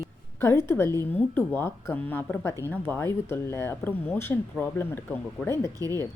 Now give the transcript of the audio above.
கழுத்து வலி, மூட்டு வாக்கம், அப்புறம் பார்த்திங்கன்னா வாய்வு தொல்லை, அப்புறம் மோஷன் ப்ராப்ளம் இருக்கவங்க கூட இந்த கீரையை.